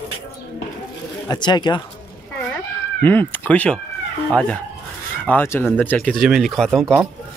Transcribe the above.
अच्छा है क्या? खुश हो? आ जा, आ चल अंदर चल के तुझे मैं लिखवाता हूँ काम।